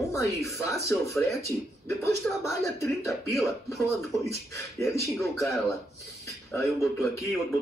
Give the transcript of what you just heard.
Uma e faça o frete, depois trabalha 30 pila. Boa noite. E aí ele xingou o cara lá. Aí um botou aqui, outro botou.